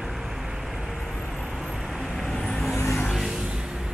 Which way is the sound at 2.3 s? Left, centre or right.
Centre.